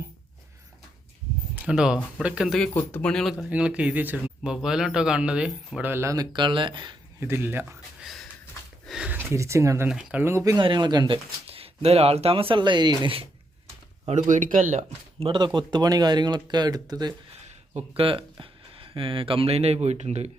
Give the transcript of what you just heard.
കണ്ടോ, ഇവിടെയൊക്കെ എന്തൊക്കെ കൊത്തുപണികളും കാര്യങ്ങളൊക്കെ എഴുതി വെച്ചിട്ടുണ്ട്. വവ്വാലോട്ടോ കാണുന്നത്. ഇവിടെ വല്ലാതെ നിൽക്കാനുള്ള ഇതില്ല. തിരിച്ചും കണ്ടന്നെ കള്ളും കുപ്പിയും കാര്യങ്ങളൊക്കെ ഉണ്ട്. എന്തായാലും ആൾതാമസമുള്ള ഏരിയയാണ്, അവിടെ പേടിക്കാനില്ല. ഇവിടുത്തെ കൊത്തുപണി കാര്യങ്ങളൊക്കെ എടുത്തത് ഒക്കെ കംപ്ലൈന്റ് ആയി പോയിട്ടുണ്ട്.